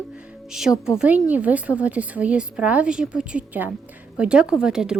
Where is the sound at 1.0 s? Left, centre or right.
Right.